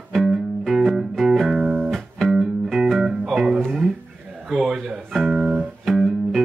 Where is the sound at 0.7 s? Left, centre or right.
Centre.